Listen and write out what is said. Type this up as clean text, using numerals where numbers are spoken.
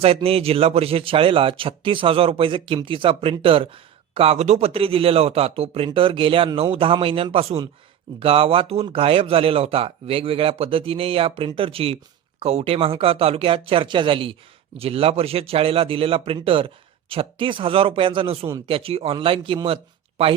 पंचायतने जिल्हा परिषद शाळेला 36,000 रुपयाच्या किमतीचा प्रिंटर कागदोपत्री दिलेला होता. तो प्रिंटर गेल्या 9-10 महिन्यांपासून गावातून गायब झालेला होता. वेगवेगळ्या पद्धतीने या प्रिंटरची कवठे महांकाळ तालुक्यात चर्चा झाली. जिल्हा परिषद शाळेला दिलेला प्रिंटर 36,000 रुपयांचा नसून त्याची ऑनलाईन किंमत पाहिली.